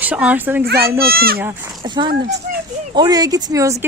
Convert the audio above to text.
Şu ağaçların güzelliğine bakın ya. Efendim. Oraya gitmiyoruz.